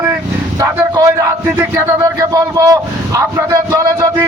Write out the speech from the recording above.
তাদেরকে, ওই রাজনীতিক নেতাদেরকে বলবো, আপনাদের দলে যদি